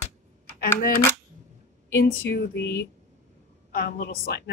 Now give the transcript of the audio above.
and then into the little slide.